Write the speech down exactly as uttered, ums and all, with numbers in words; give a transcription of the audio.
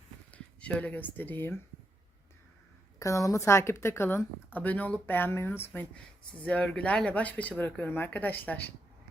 Şöyle göstereyim. Kanalımı takipte kalın. Abone olup beğenmeyi unutmayın. Sizi örgülerle baş başa bırakıyorum arkadaşlar.